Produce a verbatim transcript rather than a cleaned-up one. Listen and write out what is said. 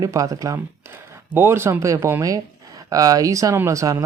பார்த்துக்கலாம். போர் சம்பு எப்போவுமே ஈசானமில் சார்ந்த.